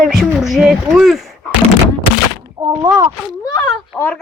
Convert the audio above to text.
Ne biçim vuracak? Uf. Allah. Allah.